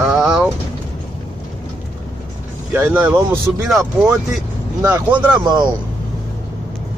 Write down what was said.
E aí nós vamos subir na ponte na contramão.